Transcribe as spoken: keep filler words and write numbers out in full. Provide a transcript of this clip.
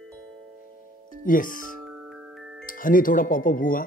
Yes, Honey थोड़ा popup हुआ।